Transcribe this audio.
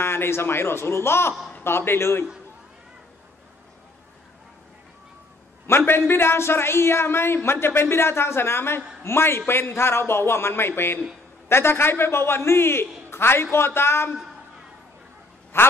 ในสมัยรอซูลุลลอฮ์ตอบได้เลย มันเป็นบิดาชะรีอะห์ไหมมันจะเป็นบิดาทางศาสนาไหมไม่เป็นถ้าเราบอกว่ามันไม่เป็นแต่ถ้าใครไปบอกว่านี่ใครก็ตาม ท